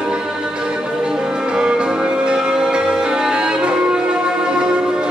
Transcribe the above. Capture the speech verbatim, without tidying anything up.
(no speech)